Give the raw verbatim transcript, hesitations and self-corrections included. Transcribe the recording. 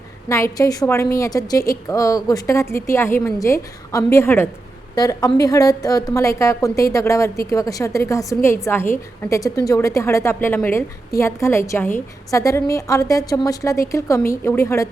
नाईटच्या हिशोबाने मी याच्यात जे एक गोष्ट घातली ती आहे म्हणजे आंबी हळद. तर आंबी हळद तुम्हाला एका कोणत्याही दगडावरती किंवा कशावर तरी घासून घ्यायचं आहे आणि त्याच्यातून जेवढे ते हळद आपल्याला मिळेल ती ह्यात घालायची आहे. साधारण मी अर्ध्या चम्मचला देखील कमी एवढी हळद.